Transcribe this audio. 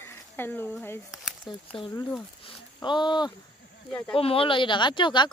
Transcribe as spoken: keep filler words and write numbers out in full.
Hello hay sờ sờ luôn. Ô, ô mồ là đã cho cả.